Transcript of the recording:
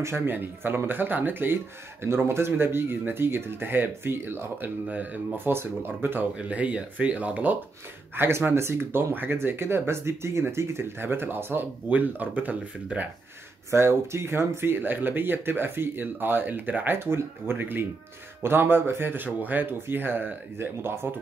مش فاهم يعني إيه. فلما دخلت على النت لقيت ان الروماتيزم ده بيجي نتيجة التهاب في المفاصل والاربطه اللي هي في العضلات، حاجة اسمها النسيج الضام وحاجات زي كده، بس دي بتيجي نتيجة التهابات الأعصاب والاربطه اللي في الدراع. وبتيجي كمان في الأغلبية بتبقى في الدراعات والرجلين، وطبعا بقى بيبقى فيها تشوهات وفيها زي مضاعفات.